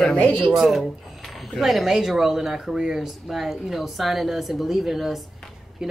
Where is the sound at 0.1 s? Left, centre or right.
Left.